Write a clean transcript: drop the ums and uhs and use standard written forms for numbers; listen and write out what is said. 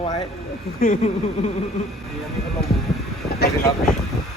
ไว้ สวัสดีครับ